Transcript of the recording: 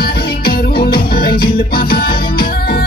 करूलो रंगील पहाड़।